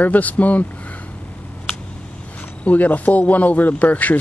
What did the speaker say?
Harvest Moon. We got a full one over the Berkshires.